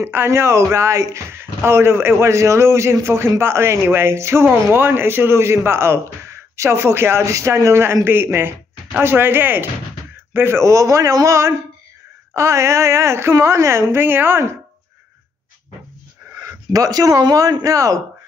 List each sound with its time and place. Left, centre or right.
0.0 s a woman's voice: right
13.9 s speech: right
16.7 s a man's voice: right
17.2 s a man's voice: right